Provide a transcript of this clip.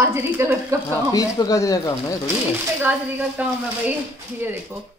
गाजरी colour का काम है, पीच पे गाजरी का काम है, थोड़ी पीच पे गाजरी का काम है भाई। ये देखो।